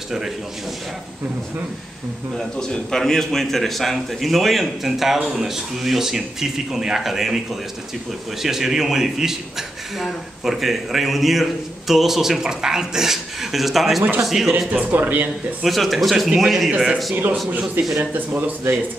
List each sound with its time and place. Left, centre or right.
2.3 s a man's voice: centre
14.9 s speech: right
15.6 s a man's voice: centre
17.1 s speech: right